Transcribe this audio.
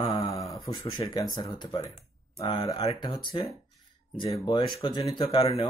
ফুসফুসের ক্যান্সার হতে পারে। আর আরেকটা হচ্ছে যে বয়স্কজনিত কারণেও।